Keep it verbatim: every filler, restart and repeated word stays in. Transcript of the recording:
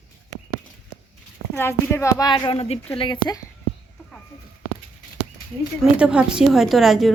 রাজদীপের বাবা আর রণদীপ চলে গেছে। আমি তো ভাবছি হয়তো রাজদীপের।